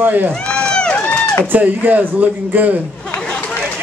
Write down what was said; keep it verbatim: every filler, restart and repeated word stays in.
Are you? I tell you, you guys are looking good.